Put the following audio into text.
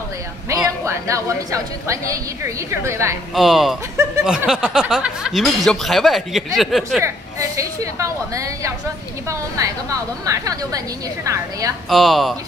子呀？没人管的。我们小区团结一致，一致对外。哦，你们比较排外，应该是。不是，谁去帮我们？要说你帮我们买个帽子，我们马上就问你，你是哪儿的呀？哦。你。